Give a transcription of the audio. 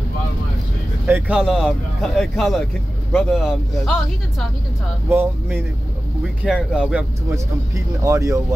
Hey, Kala, can, brother. Oh, he can talk. He can talk. Well, I mean, we can't. We have too much competing audio.